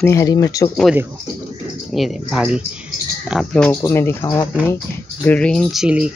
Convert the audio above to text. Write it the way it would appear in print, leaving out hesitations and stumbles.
अपनी हरी मिर्चों को देखो, ये देखो भागी। आप लोगों को मैं दिखाऊं अपनी ग्रीन चिली।